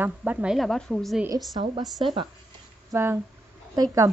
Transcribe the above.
Bát máy là bát Fuji F6, bát xếp ạ. Và tay cầm.